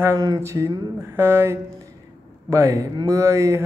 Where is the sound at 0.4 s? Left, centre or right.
Right.